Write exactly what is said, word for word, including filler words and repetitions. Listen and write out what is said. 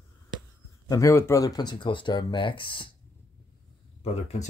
I'm here with Brother Prince and co-star Max. Brother Prince.